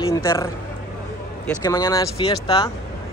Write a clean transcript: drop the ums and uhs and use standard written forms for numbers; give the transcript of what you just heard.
Inter. Y es que mañana es fiesta.